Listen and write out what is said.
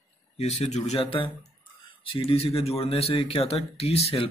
ये इससे जुड़ जाता है। CD से के जोड़ने से क्या आता है, टी सेल।